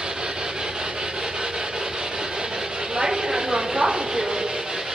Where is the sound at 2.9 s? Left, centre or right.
Right.